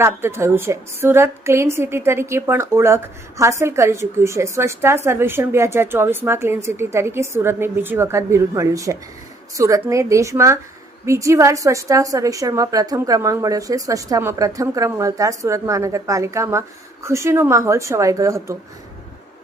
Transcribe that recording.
પ્રાપ્ત થયું છે. સુરત ક્લીન સિટી તરીકે પણ ઓળખ હાંસલ કરી ચૂક્યું છે. સ્વચ્છતા સર્વેક્ષણ 2024માં ક્લીન સિટી તરીકે સુરતને બીજી વખત બિરુદ મળ્યું છે. સુરતને દેશમાં બીજી વાર સ્વચ્છતા સર્વેક્ષણમાં પ્રથમ ક્રમાંક મળ્યો છે. સ્વચ્છતામાં પ્રથમ ક્રમ મળતા સુરત મહાનગરપાલિકામાં ખુશીનો માહોલ છવાઈ ગયો હતો.